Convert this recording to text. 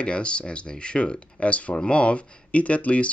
As they should. As for MOV, it at least